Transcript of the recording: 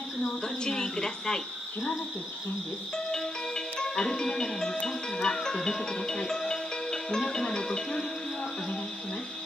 ご注意ください。極めて危険です。歩きながらの操作はやめてください。皆様のご協力をお願いします。